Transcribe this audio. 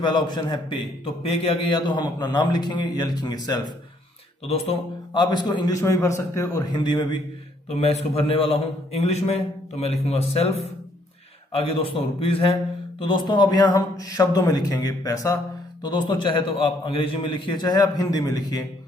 पहला ऑप्शन है पे, तो पे के आगे या तो हम अपना नाम लिखेंगे या लिखेंगे सेल्फ। तो दोस्तों आप इसको इंग्लिश में भी भर सकते हो और हिंदी में भी। तो मैं इसको भरने वाला हूँ इंग्लिश में, तो मैं लिखूंगा सेल्फ। आगे दोस्तों रुपीज हैं, तो दोस्तों अब यहाँ हम शब्दों में लिखेंगे पैसा। तो दोस्तों चाहे तो आप अंग्रेजी में लिखिए चाहे आप हिंदी में लिखिए।